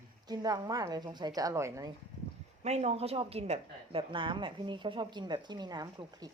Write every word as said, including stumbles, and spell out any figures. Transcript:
กินดังมากเลยสงสัยจะอร่อยนะนี่ ไม่น้องเขาชอบกินแบบแบบน้ำอ่ะพี่นี่เขาชอบกินแบบที่มีน้ำคลุกคลิก